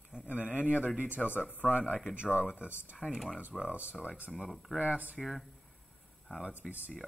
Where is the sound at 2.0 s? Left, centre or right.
Right.